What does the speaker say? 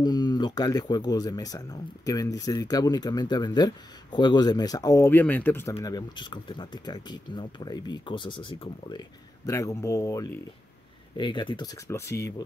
Un local de juegos de mesa, ¿no? Que se dedicaba únicamente a vender juegos de mesa. Obviamente, pues también había muchos con temática geek, ¿no? Por ahí vi cosas así como de Dragon Ball y gatitos explosivos.